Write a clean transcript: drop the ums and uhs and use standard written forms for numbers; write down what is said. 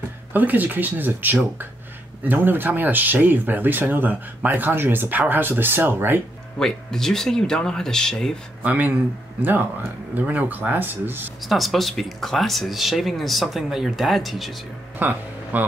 Public education is a joke. No one ever taught me how to shave, but at least I know the mitochondria is the powerhouse of the cell, right? Wait, did you say you don't know how to shave? I mean, no, there were no classes. It's not supposed to be classes. Shaving is something that your dad teaches you. Huh. Well,